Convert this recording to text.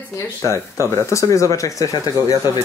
Tak, dobra, to sobie zobacz, jak chcesz, ja to.